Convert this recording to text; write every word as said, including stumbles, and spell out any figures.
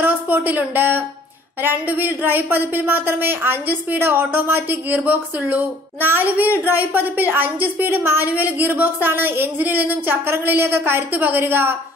എറോസ്പോർട്ടിലുണ്ട്. രണ്ട് wheel drive പതിപ്പിൽ മാത്രമേ അഞ്ച് speed automatic gear box ഉള്ളൂ. നാല് വീൽ ഡ്രൈവ് പതിപ്പിൽ അഞ്ച് speed manual gear box ആണ് എഞ്ചിനിൽ നിന്നും ചക്രങ്ങളിലേക്ക് കരുത്തു പകരുക.